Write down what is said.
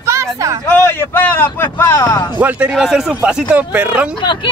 Pasa? Oye, paga, pues paga. Walter iba a hacer su pasito perrón.